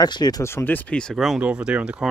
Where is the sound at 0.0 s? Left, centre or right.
Left.